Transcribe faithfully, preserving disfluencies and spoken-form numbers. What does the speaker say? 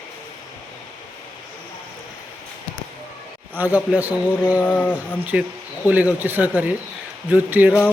आज आपल्यासमोर अ, आमचे कोलेगावचे सहकारी ज्योतिराव.